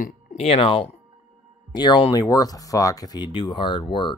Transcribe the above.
You know, you're only worth a fuck if you do hard work.